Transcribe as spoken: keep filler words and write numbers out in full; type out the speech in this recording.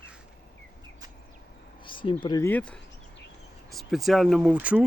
Всім привіт! Спеціально мовчу.